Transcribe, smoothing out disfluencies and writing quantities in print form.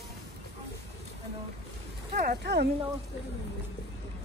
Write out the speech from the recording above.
タワー見直してる。